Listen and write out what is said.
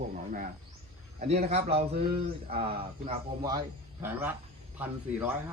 กหนองนา อันนี้นะครับเราซื้อ คุณอาคมไว้แผงละ1,450